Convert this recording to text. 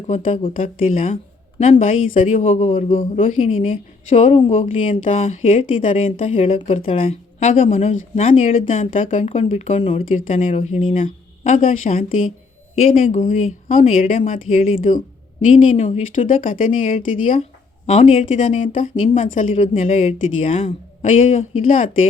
ಅಂತ ಗೊತ್ತಾಗ್ತಿಲ್ಲ. ನನ್ನ ಬಾಯಿ ಸರಿ ಹೋಗೋವರೆಗೂ ರೋಹಿಣಿನೇ ಶೋರೂಮ್ಗೆ ಹೋಗ್ಲಿ ಅಂತ ಹೇಳ್ತಿದ್ದಾರೆ ಅಂತ ಹೇಳೋಕೆ ಬರ್ತಾಳೆ. ಆಗ ಮನೋಜ್ ನಾನು ಹೇಳಿದ್ನ ಅಂತ ಕಣ್ಕೊಂಡು ಬಿಟ್ಕೊಂಡು ನೋಡ್ತಿರ್ತಾನೆ ರೋಹಿಣಿನ. ಆಗ ಶಾಂತಿ, ಏನೇ ಗುಂಗ್ರಿ, ಅವನು ಎರಡೇ ಮಾತು ಹೇಳಿದ್ದು, ನೀನೇನು ಇಷ್ಟುದ್ದ ಕತೆನೇ ಹೇಳ್ತಿದೀಯಾ? ಅವನು ಹೇಳ್ತಿದ್ದಾನೆ ಅಂತ ನಿನ್ನ ಮನಸ್ಸಲ್ಲಿರೋದನ್ನೆಲ್ಲ ಹೇಳ್ತಿದೀಯಾ? ಅಯ್ಯಯ್ಯೋ ಇಲ್ಲ ಅತ್ತೆ.